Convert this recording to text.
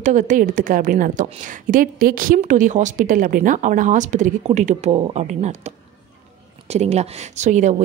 புத்தகத்தை எடுத்துக்க அப்படின்னு அர்த்தம். இதே take him to the hospital அப்படின்னா அவனை ஆஸ்பத்திரிக்கு கூட்டிகிட்டு போ அப்படின்னு அர்த்தம். சரிங்களா? ஸோ இதை